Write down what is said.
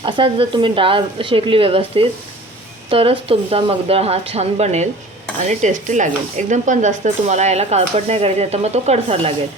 असाच जर तुम्ही डाळ शेकली व्यवस्थित तरच तुमचा मगदळ हा छान बनेल आणि टेस्टी लागेल. एकदम पण जास्त तुम्हाला याला काळपट नाही करायचे, तर मग तो कडसर लागेल.